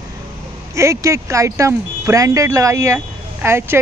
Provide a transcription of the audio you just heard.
एक एक item branded लगाई है।